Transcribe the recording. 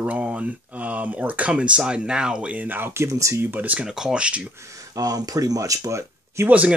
On, or come inside now and I'll give them to you, but it's going to cost you, pretty much. But he wasn't going